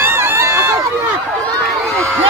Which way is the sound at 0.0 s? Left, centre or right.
Right.